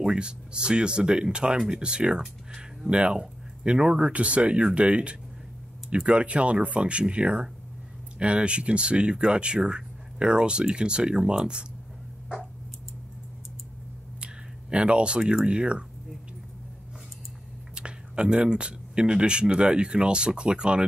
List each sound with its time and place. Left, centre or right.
0.0 s speech: right
4.1 s speech: right
14.2 s a sound: right
15.4 s speech: right
17.7 s speech: right